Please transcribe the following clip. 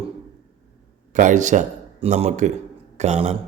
കാഴ്ച നമുക്ക് കാണാൻ.